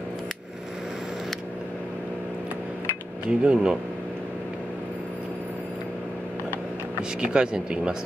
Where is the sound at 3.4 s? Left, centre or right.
Centre.